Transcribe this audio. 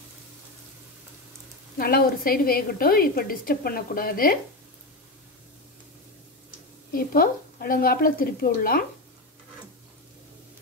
நல்லா ஒரு சைடு வேகட்டும், இப்போ டிஸ்டர்ப் பண்ணக்கூடாது. இப்போ அழுங்காப்பில் திருப்பி விடலாம்.